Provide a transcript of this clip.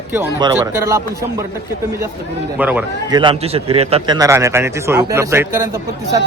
होणार. शेतकऱ्याला आपण 100% कमी जास्त करून द्या. बरोबर. जे लांबचे शेतकरी येतात त्यांना राहण्या खाण्याची सोय उपलब्ध आहे. शेतकऱ्यांचा प्रतिसाद.